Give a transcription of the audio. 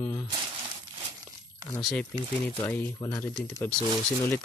Shipping fee nito ay 125. So sinulit.